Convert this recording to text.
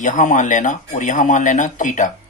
यहाँ मान लेना और यहाँ मान लेना थीटा।